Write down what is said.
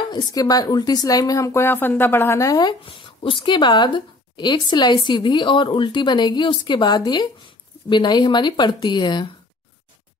इसके बाद उल्टी सिलाई में हमको यहाँ फंदा बढ़ाना है। उसके बाद एक सिलाई सीधी और उल्टी बनेगी, उसके बाद ये बिनाई हमारी पड़ती है।